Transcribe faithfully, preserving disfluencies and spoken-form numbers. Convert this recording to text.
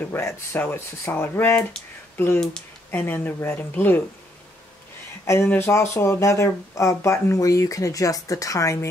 The red. So it's a solid red, blue, and then the red and blue. And then there's also another uh, button where you can adjust the timing.